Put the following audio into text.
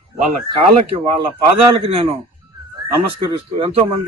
వాళ్ళ కాళ్ళకి, వాళ్ళ పాదాలకి నేను నమస్కరిస్తూ ఎంతో మంది.